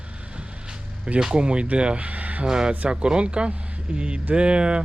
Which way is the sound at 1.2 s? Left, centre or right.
Centre.